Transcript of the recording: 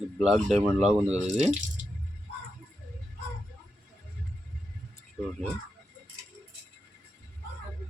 Black diamond లాగా ఉంది కదా ఇది, చూడండి.